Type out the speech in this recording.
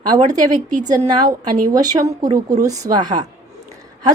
आवडत्या व्यक्तीचं नाव आणि वशम कुरु कुरु स्वाहा. हा.